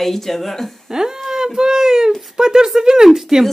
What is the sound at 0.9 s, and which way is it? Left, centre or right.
Speech, centre.